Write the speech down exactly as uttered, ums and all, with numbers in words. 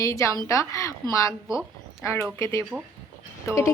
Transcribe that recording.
এই জামটা মাখবো আর ওকে দেবো। তো। এটা।